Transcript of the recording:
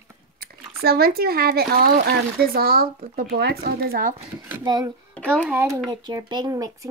So once you have it all dissolved, the borax all dissolved, then go ahead and get your big mixing